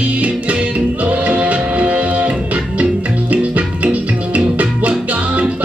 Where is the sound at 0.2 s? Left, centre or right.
Right.